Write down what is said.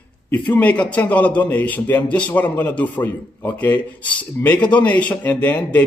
If you make a $10 donation, then this is what I'm going to do for you, okay? Make a donation, and then they